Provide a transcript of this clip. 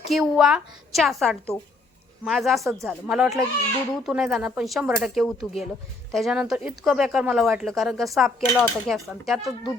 किंवा चहा सांडतो. माझं असंच झालं. मला वाटलं दूध उतू नाही जाणार, पण 100% उतू गेलं. त्याच्यानंतर इतकं बेकार मला वाटलं, कारण का साफ केला होता गॅस आणि त्यातच दूध.